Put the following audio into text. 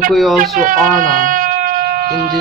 Also Arna in.